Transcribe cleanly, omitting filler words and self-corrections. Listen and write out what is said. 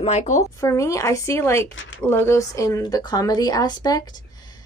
Michael? For me, I see like Logos in the comedy aspect.